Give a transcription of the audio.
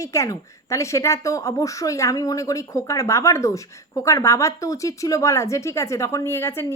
কেন? তাহলে সেটা তো অবশ্যই আমি মনে করি খোকার বাবার দোষ। খোকার বাবার তো উচিত ছিল বলা যে ঠিক আছে, তখন নিয়ে গেছেন।